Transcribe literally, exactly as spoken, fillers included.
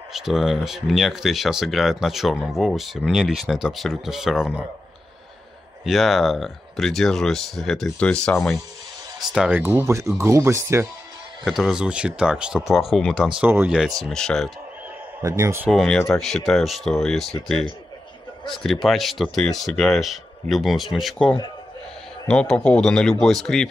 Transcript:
Что некоторые сейчас играют на черном волосе. Мне лично это абсолютно все равно. Я придерживаюсь этой той самой старой грубости, которая звучит так, что плохому танцору яйца мешают. Одним словом, я так считаю, что если ты скрипач, то ты сыграешь любым смычком. Но вот по поводу на любой скрипке.